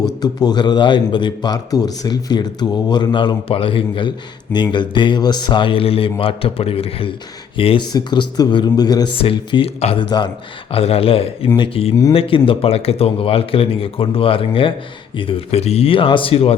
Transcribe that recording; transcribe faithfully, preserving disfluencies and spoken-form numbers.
ஒத்துப்போகிறதா என்பதை பார்த்து ஒரு செல்ஃபி எடுத்து ஒவ்வொரு நாளும் பழகுங்கள். நீங்கள் தேவ சாயலிலே மாற்றப்படுவீர்கள். இயேசு கிறிஸ்து விரும்புகிற செல்ஃபி அதுதான். அதனால் இன்னைக்கு இன்னைக்கு இந்த பழக்கத்தை உங்கள் வாழ்க்கையில் நீங்கள் கொண்டு வாருங்க. இது ஒரு பெரிய ஆசீர்வாதம்.